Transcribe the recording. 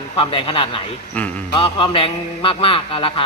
ความแรงขนาดไหน อืมอืม เพราะความแรงมากๆก็ราคา